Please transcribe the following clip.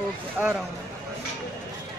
Okay, आ रहा हूँ मैं।